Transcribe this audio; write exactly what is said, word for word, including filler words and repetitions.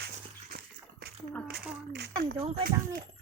Dongไปทางนี้.